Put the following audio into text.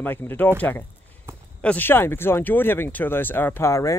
Make them into dog tucker. It was a shame because I enjoyed having two of those Arapawa rams.